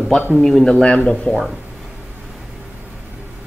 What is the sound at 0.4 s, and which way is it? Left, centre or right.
Speech, centre.